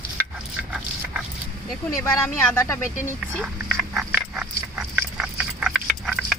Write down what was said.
দেখুন, এবার আমি আদাটা বেটে নিচ্ছি।